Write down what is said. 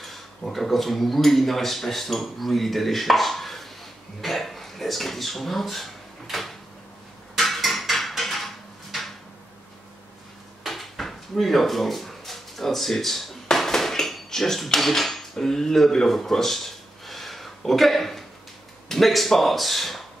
Okay, I've got some really nice pesto, really delicious. Okay, let's get this one out. Really not long, that's it. Just to give it a little bit of a crust. Okay, next part.